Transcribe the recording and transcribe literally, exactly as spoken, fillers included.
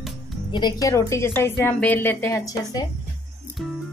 ये देखिए रोटी जैसा इसे हम बेल लेते हैं अच्छे से।